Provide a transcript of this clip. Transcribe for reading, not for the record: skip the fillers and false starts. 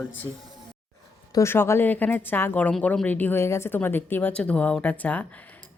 বলছি। তো সকালের এখানে চা গরম গরম রেডি হয়ে গেছে, তোমরা দেখতেই পাচ্ছ ধোয়া ওটা চা।